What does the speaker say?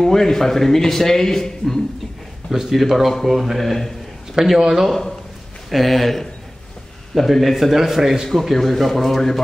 Rifatta nel 1006, lo stile barocco spagnolo, la bellezza dell'affresco, che è uno dei capolavori del